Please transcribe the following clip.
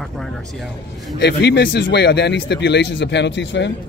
Ryan Garcia out. If he misses weight, are there any stipulations or penalties for him?